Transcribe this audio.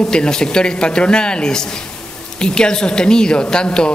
En los sectores patronales y que han sostenido tanto